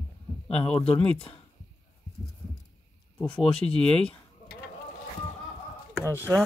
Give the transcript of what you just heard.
Au dormit pufoșii de ei. Așa.